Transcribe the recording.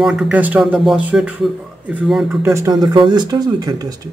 Want to test on the MOSFET, if you want to test on the transistors, we can test it.